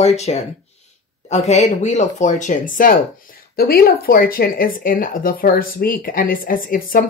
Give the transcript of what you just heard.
Fortune. Okay, the Wheel of Fortune. So the Wheel of Fortune is in the first week, and it's as if something